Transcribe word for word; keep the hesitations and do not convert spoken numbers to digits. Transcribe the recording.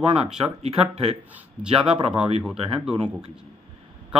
अक्षर इकट्ठे ज़्यादा प्रभावी होते हैं, दोनों को कीजिए।